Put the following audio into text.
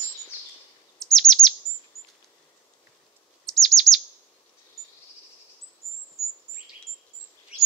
(no speech)